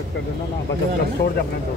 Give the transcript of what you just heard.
कर देना ना, बस अब छोड़ दे अपने।